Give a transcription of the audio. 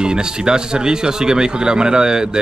Y necesitaba ese servicio, así que me dijo que la manera de